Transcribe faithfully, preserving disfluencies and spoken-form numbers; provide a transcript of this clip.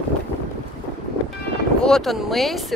Вот он, Мейс.